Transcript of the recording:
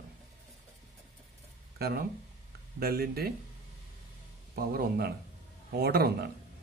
കാരണം ഡെല്ലിന്റെ പവർ ഒന്നാണ്, ഓർഡർ ഒന്നാണ്.